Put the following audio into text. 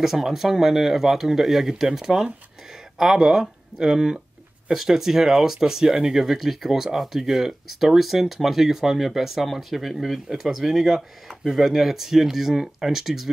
Dass am Anfang meine Erwartungen da eher gedämpft waren. Aber es stellt sich heraus, dass hier einige wirklich großartige Storys sind. Manche gefallen mir besser, manche etwas weniger. Wir werden ja jetzt hier in diesem Einstiegsvideo